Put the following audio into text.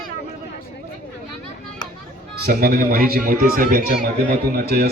सन्माननीय महेशजी मोहिते साहेब यांच्या माध्यमातून आजच्या या.